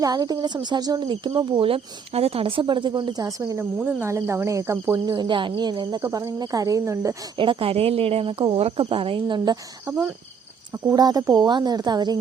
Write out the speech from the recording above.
ലാലേട്ടൻ ഇങ്ങനെ സംസാരിച്ചുകൊണ്ട് നിൽക്കുമ്പോൾ പോലും അത് തടസ്സപ്പെടുത്തിക്കൊണ്ട് ജാസ്മിൻ ഇങ്ങനെ 3-4 തവണയൊക്കെ പൊന്നു എന്റെ അനിയൻ എന്നൊക്കെ പറഞ്ഞിങ്ങനെ കരയുന്നുണ്ട്. എടാ കരയല്ലേടാ എന്നൊക്കെ ഉറക്കെ പറയുന്നുണ്ട്. അപ്പം കൂടാതെ പോകാൻ നേരത്ത് അവർ.